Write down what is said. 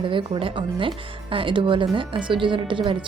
നടുവേ കൂടെ ഒന്ന് ഇതുപോലെ ഒന്ന് സൂചി തൊട്ടിട്ട് വലിച്ചു.